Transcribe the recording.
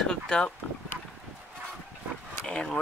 Hooked up, and we're